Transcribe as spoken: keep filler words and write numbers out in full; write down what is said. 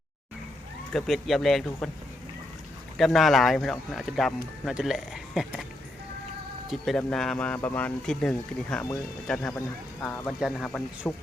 เกือบเป็ดยามแรงทุกคน ดำนาหลายพี่น้องน่าจะดำน่าจะแหละ จิตไปดำนามาประมาณที่หนึ่งกินหามือวันจันทร์หาวันอ่าวันจันทร์หาวันศุกร์